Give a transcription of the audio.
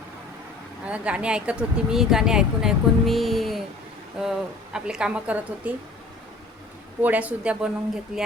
गाणे ऐकत होती मी. गाणे ऐकून ऐकून मी आपले कामं करत होती. पोळ्यासुद्धा बनवून घेतल्या.